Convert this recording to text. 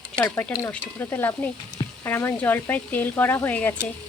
জলপাইটা নষ্ট করে তো লাভ নেই। আর আমার জলপাই তেল করা হয়ে গেছে।